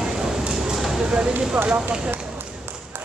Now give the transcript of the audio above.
Je vais aller par là.